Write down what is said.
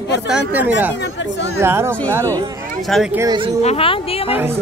Importante, mira. Claro, claro. ¿Sabe qué, Bessy? Ajá, dígame.